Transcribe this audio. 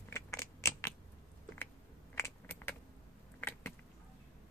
(no speech)